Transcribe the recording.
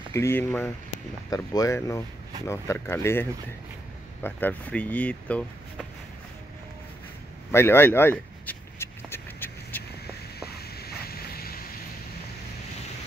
Clima va a estar bueno, no va a estar caliente, va a estar frillito. Baile, baile, baile.